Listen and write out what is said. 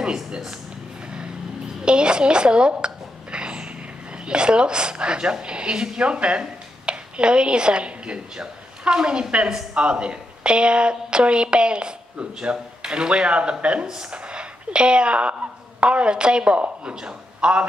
Is this? It's Mr. Luke. Mr. Luke's. Good job. Is it your pen? No, it isn't. Good job. How many pens are there? There are three pens. Good job. And where are the pens? They are on the table. Good job. Are